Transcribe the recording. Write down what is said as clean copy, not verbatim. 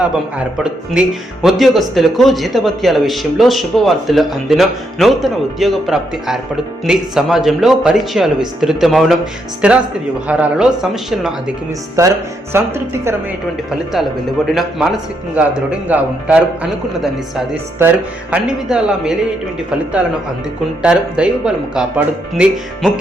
లాభం ఏర్పడుతుంది. ఉద్యోగస్తులకు జీతభత్యాల విషయంలో శుభవార్తలు అందున. నూతన ఉద్యోగ ప్రాప్తి ఏర్పడుతుంది. సమాజంలో పరిచయాలు విస్తృతమవడం. స్థిరాస్తి వ్యవహారాలలో సమస్యలను అధిగమిస్తారు. సంతృప్తికరమైనటువంటి ఫలితాలు వెలువడిన. మానసికంగా దృఢంగా ఉంటారు. అనుకున్న దాన్ని సాధిస్తారు. అన్ని విధాలా మేలైనటువంటి ఫలితాలను అందుకుంటారు. దైవబలం కాపాడుతుంది.